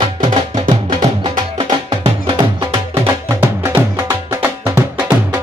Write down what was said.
(no speech)